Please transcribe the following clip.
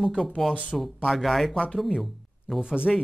Que eu posso pagar é 4 mil. Eu vou fazer